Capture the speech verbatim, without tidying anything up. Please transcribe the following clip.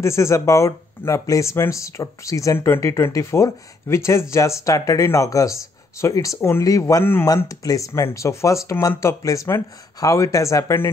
This is about uh, placements season twenty twenty-four, which has just started in August. So it's only one month placement. So first month of placement, how it has happened in.